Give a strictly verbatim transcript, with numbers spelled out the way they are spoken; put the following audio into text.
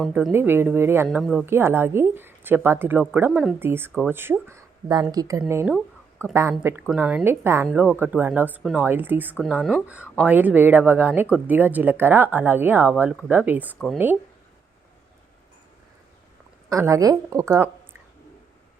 ఉంటుంది వేడి వేడి అన్నంలోకి, అలాగే చపాతీలో కూడా మనం తీసుకోవచ్చు. దానికి ఇక్కడ నేను ఒక ప్యాన్ పెట్టుకున్నానండి. ప్యాన్లో ఒక two and half spoon oil తీసుకున్నాను. ఆయిల్ వేడవ్వగానే కొద్దిగా జీలకర్ర అలాగే ఆవాలు కూడా వేసుకోండి. అలాగే ఒక